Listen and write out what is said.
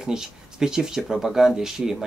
Tehnici specifice propagandei și.